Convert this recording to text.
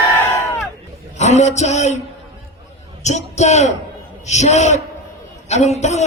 আমরা চাই যোগ্য, সৎ এবং বাংলা।